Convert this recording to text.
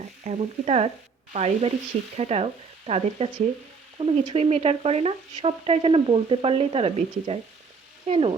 এমনকি তার পারিবারিক শিক্ষাটাও তাদের কাছে কোনো কিছুই মেটার করে না, সবটাই যেন বলতে পারলেই তারা বেঁচে যায়। কেন?